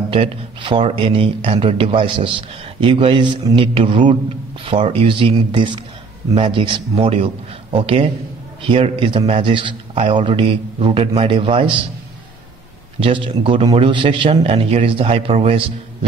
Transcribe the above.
Update for any Android devices. You guys need to root for using this Magisk module. Okay, here is the Magisk. I already rooted my device. Just go to module section and here is the HyperOS.